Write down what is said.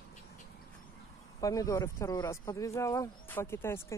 Помидоры второй раз подвязала по китайской.